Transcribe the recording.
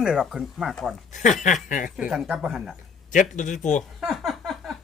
เลยหรอกขึ้นมาก่อน คือกันกับบ่หันล่ะ เจ็ดเลยปู